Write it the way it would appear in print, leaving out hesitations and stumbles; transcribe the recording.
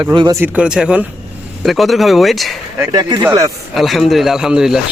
রুই মাছ হিট করেছে এখন। এটা কতটুকু হবে ওয়েট? এটা 1 KG plus. আলহামদুলিল্লাহ, আলহামদুলিল্লাহ।